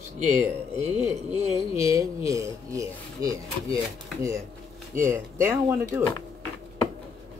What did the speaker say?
Yeah. They don't want to do it.